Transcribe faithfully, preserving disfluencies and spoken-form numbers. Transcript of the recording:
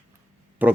Про.